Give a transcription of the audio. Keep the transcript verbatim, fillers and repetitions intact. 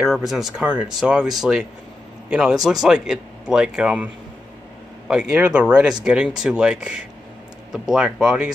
It represents carnage. So obviously, you know, this looks like it, like, um, like either the red is getting to, like, the black bodies.